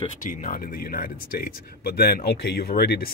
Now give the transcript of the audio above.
15, not in the United States. But then, okay, you've already decided.